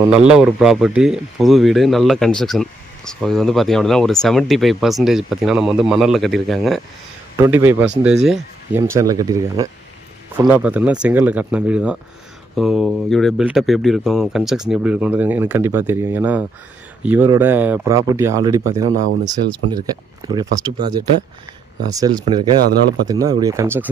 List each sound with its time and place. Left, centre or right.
0.3 s speech: centre
20.2 s speech: centre